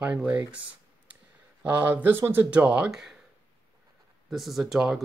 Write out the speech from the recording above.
Hind legs. This one's a dog. This is a dog.